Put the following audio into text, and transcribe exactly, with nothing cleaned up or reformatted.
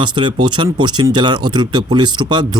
ঘটনাস্থলে পৌঁছান পশ্চিম জেলার অতিরিক্ত পুলিশ সুপার।